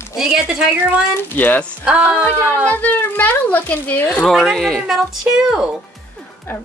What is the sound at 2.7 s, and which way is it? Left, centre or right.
Speech, left.